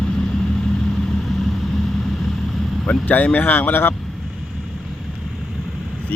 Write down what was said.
ขวัญใจไม่ห่างมาแล้วครับ